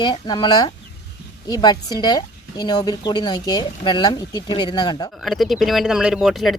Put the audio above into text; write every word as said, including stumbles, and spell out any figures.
നമ്മൾ ഈ ബഡ്സിന്റെ ഈ നോബിൽ കൂടി നോക്കിയേ, വെള്ളം ഇറ്റിറ്റ് വരുന്ന കണ്ടോ? അടുത്ത ടിപ്പിന് വേണ്ടി നമ്മളൊരു ബോട്ടിൽ.